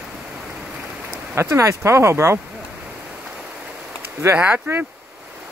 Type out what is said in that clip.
That's a nice coho, bro. Is it hatchery?